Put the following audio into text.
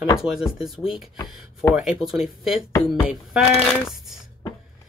Coming towards us this week for April 25th through May 1st.